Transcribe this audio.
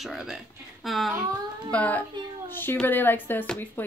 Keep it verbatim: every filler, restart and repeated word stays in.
Sure of it. Um, but she really likes this. We've played.